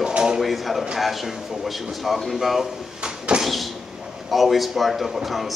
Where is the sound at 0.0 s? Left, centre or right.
Centre.